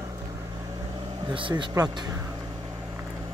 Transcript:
Da se isplati.